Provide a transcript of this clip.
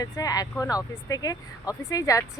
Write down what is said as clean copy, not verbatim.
এখন অফিস থেকে অফিসেই যাচ্ছি।